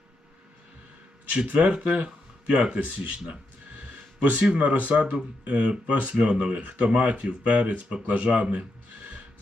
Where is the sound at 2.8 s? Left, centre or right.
Right.